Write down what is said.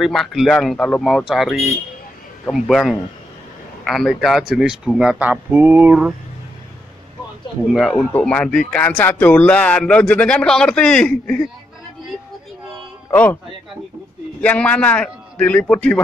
Magelang kalau mau cari kembang aneka jenis bunga tabur, bunga untuk mandi, kanca dolan. Loh, jenengan kok ngerti? Oh, yang mana? Diliput di